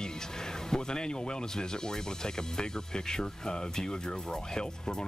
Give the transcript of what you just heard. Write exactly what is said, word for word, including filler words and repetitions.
But with an annual wellness visit, we're able to take a bigger picture uh, view of your overall health. We're going